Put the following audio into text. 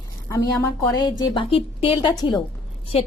আমি আমার করে যে বাকি তেলটা ছিল সেটা।